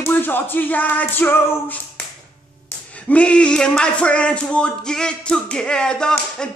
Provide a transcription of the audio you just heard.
We all G.I. Joes. Me and my friends would get together and